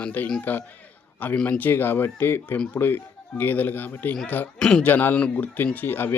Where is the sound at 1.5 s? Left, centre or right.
Left.